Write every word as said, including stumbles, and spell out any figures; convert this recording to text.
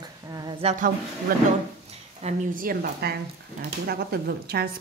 À, giao thông London, à, museum bảo tàng. À, chúng ta có từ vựng.